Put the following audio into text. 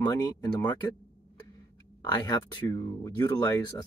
Money in the market, I have to utilize a